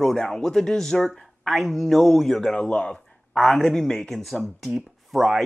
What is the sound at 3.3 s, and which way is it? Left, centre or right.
Speech, centre.